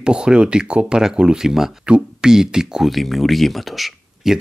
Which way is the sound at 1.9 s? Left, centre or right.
Right.